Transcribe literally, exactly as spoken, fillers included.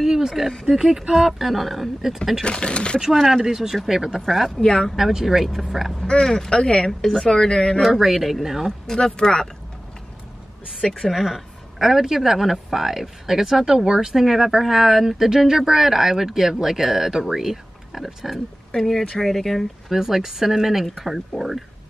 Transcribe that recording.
He was good. The cake pop, I don't know. It's interesting. Which one out of these was your favorite? The frap? Yeah. How would you rate the frap? Mm, okay. Is this what we're doing now? We're rating now. The frap. Six and a half. I would give that one a five. Like, it's not the worst thing I've ever had. The gingerbread, I would give like a three out of ten. I need to try it again. It was like cinnamon and cardboard.